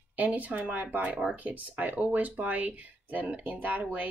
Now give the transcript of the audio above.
Anytime I buy orchids, I always buy them in that way.